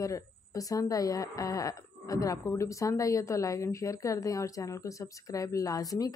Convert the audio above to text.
अगर आपको वीडियो पसंद आई है तो like and share कर दें और चैनल को सब्सक्राइब लाजमी।